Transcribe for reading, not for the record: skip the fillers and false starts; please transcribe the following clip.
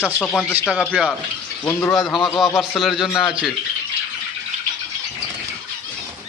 450 টাকা পেয়ার। বন্ধুরা, ধামাকা অফার সেলের জন্য আছে।